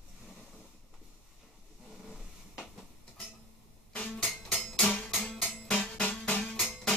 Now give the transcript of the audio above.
(no speech)